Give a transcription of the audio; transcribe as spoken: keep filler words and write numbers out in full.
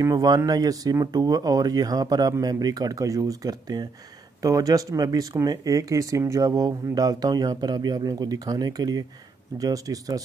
One है, ये SIM to और यहाँ पर आप मेमोरी कार्ड का यूज़ करते हैं। तो जस्ट मैं भी इसको मैं एक ही सिम जो है वो डालता हूँ यहाँ पर अभी आप लोगों को दिखाने के लिए। जस्ट इस तरह।